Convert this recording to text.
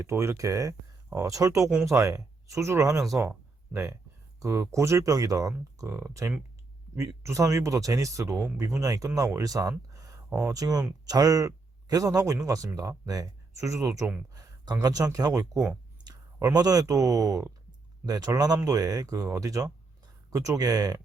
또 이렇게 철도공사에 수주를 하면서 네, 그 고질병이던 두산 위브더 제니스도 미분양이 끝나고 일산 지금 잘 개선하고 있는 것 같습니다. 네, 수주도 좀 간간치 않게 하고 있고, 얼마 전에 또 네, 전라남도에 그 어디죠? 그쪽에.